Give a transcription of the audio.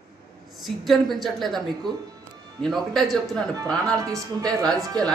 సిగ్గు అనిపించట్లేదా మీకు? నేను ఒకటే చెప్తున్నాను, ప్రాణాలు తీసుకుంటే రాజకీయాలు.